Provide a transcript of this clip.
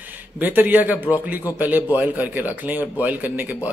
बेहतर यह है कि ब्रोकली को पहले बॉयल करके रख लें और बॉयल करने के बाद।